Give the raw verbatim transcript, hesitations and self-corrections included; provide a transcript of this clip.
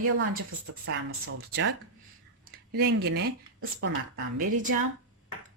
Yalancı fıstık sarması olacak. Rengini ıspanaktan vereceğim.